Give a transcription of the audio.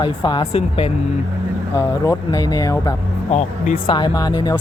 ฟฟ้าซึ่งเป็น รถในแนวแบบออกดีไซน์มาในแนว